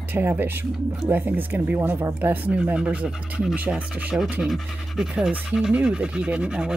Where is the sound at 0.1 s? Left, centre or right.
Right; by 3.5 s centre.